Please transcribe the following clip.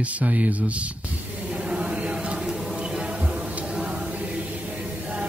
Issa Jesus.